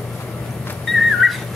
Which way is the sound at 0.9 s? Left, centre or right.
Centre.